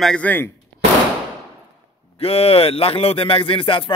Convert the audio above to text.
Magazine. Good. Lock and load that magazine. It's fire.